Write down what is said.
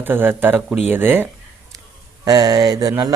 தரக்கூடியது. இது நல்லா.